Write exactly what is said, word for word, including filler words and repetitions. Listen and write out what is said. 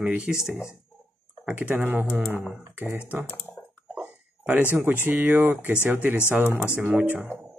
Me dijisteis. Aquí tenemos un... ¿Qué es esto? Parece un cuchillo que se ha utilizado hace mucho.